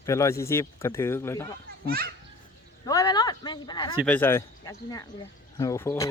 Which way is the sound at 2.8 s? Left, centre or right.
Centre.